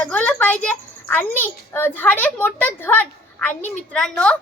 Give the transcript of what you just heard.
जगवलं पाहिजे आणि झाड एक मोठं धन. आणि मित्रांनो.